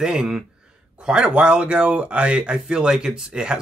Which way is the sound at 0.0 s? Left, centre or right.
Centre.